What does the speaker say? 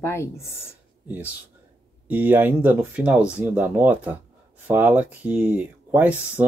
País. Isso. E ainda no finalzinho da nota fala que quais são